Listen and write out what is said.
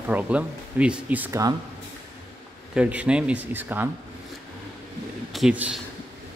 Problem with Iskan. Turkish name is Iskan. Kids.